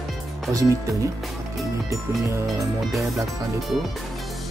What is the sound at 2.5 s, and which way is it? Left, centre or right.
Speech, centre.